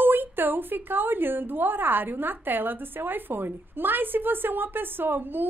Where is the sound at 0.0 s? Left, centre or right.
Right.